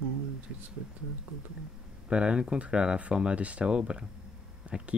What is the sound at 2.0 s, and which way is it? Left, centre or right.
Speech, right.